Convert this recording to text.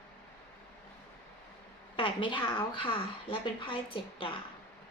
8ไม้เท้าค่ะ และเป็นไพ่7ดาบ